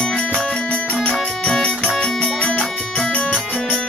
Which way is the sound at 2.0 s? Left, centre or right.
Centre.